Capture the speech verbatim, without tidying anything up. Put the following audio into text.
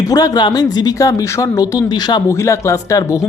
ত্রিপুরা গ্রামীণ জীবিকা মিশন নতুন দিশা মহিলা ক্লাস্টার বহু।